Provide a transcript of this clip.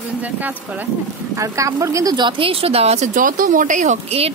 কাজ করা। হ্যাঁ, আর কাপড় কিন্তু যথেষ্ট দেওয়া আছে, যত মোটাই হোক এর।